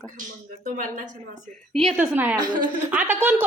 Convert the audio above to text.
मग तुम्हाला नसेल वास येत. येतच नाही अगं. आता कोण.